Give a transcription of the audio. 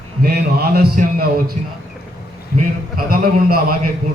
నేను ఆలస్యంగా వచ్చిన మీరు కదలకుండా అలాగే.